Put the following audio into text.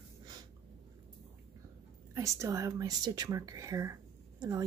I still have my stitch marker here, and I'll